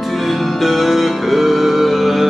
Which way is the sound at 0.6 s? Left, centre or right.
Centre.